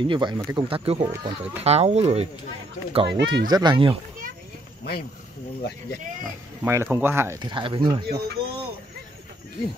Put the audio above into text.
Chính vì vậy mà cái công tác cứu hộ còn phải tháo rồi cẩu thì rất là nhiều. May không có người. May là không có thiệt hại với người.